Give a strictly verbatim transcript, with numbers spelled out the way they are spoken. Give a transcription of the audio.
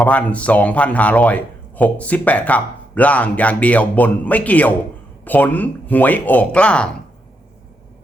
พันธ์สองพันห้าร้อยหกสิบแปด ครับ ล่างอย่างเดียวบนไม่เกี่ยว ผลหวยออกล่าง